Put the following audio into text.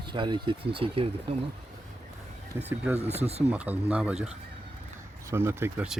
Hareketini çekerdik ama neyse, biraz ısınsın bakalım ne yapacak. Sonra tekrar çek.